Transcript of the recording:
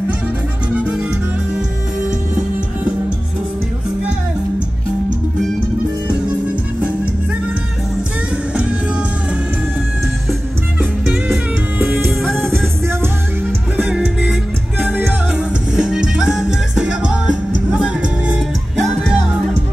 Suspiros que se van al cielo. Para que este amor no me diga adiós, para que este amor no me diga adiós.